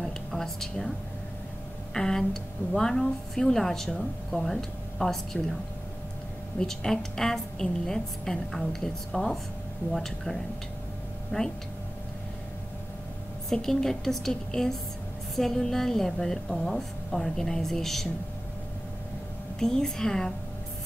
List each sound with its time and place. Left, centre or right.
0.0 s a sound: centre
2.0 s a woman's voice: centre
6.6 s a woman's voice: centre
11.3 s speech: left
13.5 s a woman's voice: centre
19.6 s a woman's voice: centre